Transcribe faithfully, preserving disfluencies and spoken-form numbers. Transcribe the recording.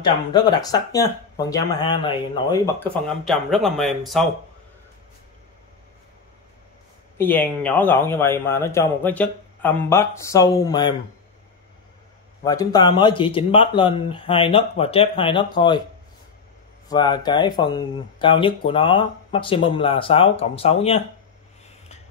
Trầm rất là đặc sắc nhé. Phần Yamaha này nổi bật cái phần âm trầm rất là mềm sâu. Cái dàn nhỏ gọn như vậy mà nó cho một cái chất âm bass sâu mềm. Và chúng ta mới chỉ chỉnh bass lên hai nấc và treble hai nấc thôi. Và cái phần cao nhất của nó maximum là sáu cộng sáu nhé.